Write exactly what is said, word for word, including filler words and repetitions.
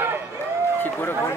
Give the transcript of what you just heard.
Ki Gorakhpur.